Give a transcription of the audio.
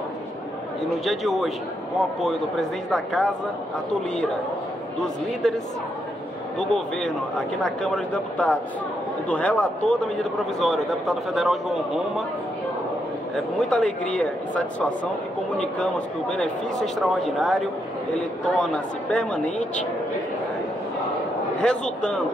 E no dia de hoje, com o apoio do presidente da Casa, Arthur Lira, dos líderes do governo aqui na Câmara de Deputados e do relator da medida provisória, o deputado federal João Roma, é com muita alegria e satisfação que comunicamos que o benefício extraordinário ele torna-se permanente, resultando